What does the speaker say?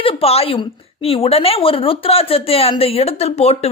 பாயும். நீ உடனே ஒரு ருத்ராட்சத்தை அந்த இடத்தில் போட்டு.